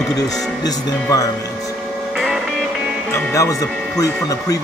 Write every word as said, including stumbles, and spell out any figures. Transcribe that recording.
Look at this. This is the environment. Um, that was the pre from the previous.